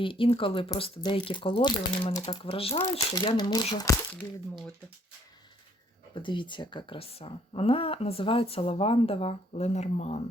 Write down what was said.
І інколи просто деякі колоди, вони мене так вражають, що я не можу собі відмовити. Подивіться, яка краса. Вона називається Лавандова Ленорман.